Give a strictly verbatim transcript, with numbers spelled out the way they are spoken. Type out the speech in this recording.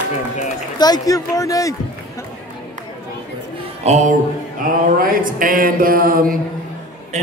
Fantastic. Thank you, Bernie. All, all right, and um,